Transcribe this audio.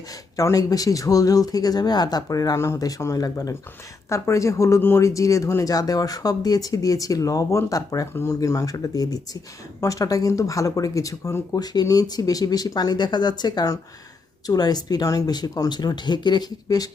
এটা অনেক বেশি ঝোল ঝোল থেকে যাবে আর তারপরে রান্না হতে সময় লাগবে অনেক। তারপরে যে হলুদ, মরিচ, জিরে, ধনে যা দেওয়ার সব দিয়েছি, দিয়েছি লবণ। তারপরে এখন মুরগির মাংসটা দিয়ে দিচ্ছি। মশলাটা কিন্তু ভালো করে কিছুক্ষণ কষিয়ে নিয়েছি। বেশি বেশি পানি দেখা যাচ্ছে কারণ চুলার স্পিড অনেক বেশি কম ছিল। ঢেকে রেখে বেশ।